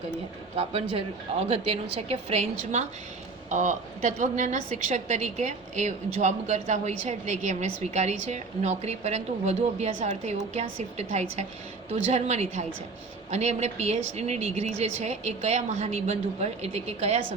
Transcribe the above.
કરી હતી? તો આ પણ જરૂર અગત્યનું છે કે ફ્રેન્ચમાં તત્વજ્ઞાનના શિક્ષક તરીકે એ જોબ કરતા હોય છે, એટલે કે એમણે સ્વીકારી છે નોકરી, પરંતુ વધુ અભ્યાસાર્થે એઓ ક્યાં શિફ્ટ થાય છે? તો જર્મની થાય છે. અને એમણે પીએચડીની ડિગ્રી જે છે એ કયા મહાનિબંધ ઉપર, એટલે કે કયા